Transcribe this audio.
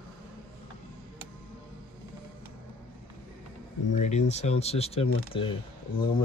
Meridian sound system with the aluminum.